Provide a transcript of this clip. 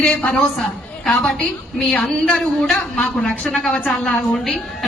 మీరే భరోసా. కాబట్టి మీ అందరూ కూడా మాకు రక్షణ కవచాల్లాగా ఉండి.